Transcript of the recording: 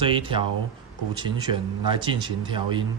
这一条古琴弦来进行调音。